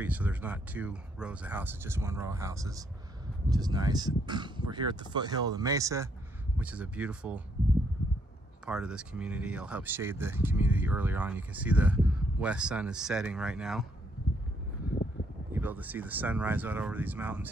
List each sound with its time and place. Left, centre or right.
0.0 s speech: centre
8.6 s speech: centre
15.5 s speech: centre